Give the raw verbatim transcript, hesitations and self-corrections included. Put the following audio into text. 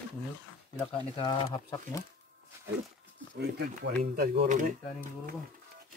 Pila ka ni ka hapsak no? Uy, forty siguro ni. Pila ni siguro ba?